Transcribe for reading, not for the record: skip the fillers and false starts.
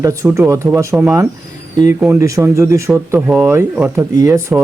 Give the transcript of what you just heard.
ছোট অথবা সমান, এই কন্ডিশন যদি সত্য হয়, অর্থাৎ ইয়েস।